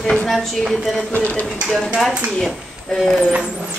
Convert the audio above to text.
Краєзнавчої літератури та бібліографії.